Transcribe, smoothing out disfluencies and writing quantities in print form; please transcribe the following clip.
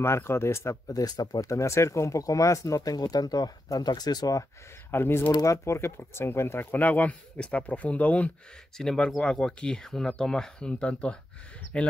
Marco de esta puerta. Me acerco un poco más, no tengo tanto acceso al mismo lugar porque se encuentra con agua, está profundo aún. Sin embargo, hago aquí una toma un tanto en la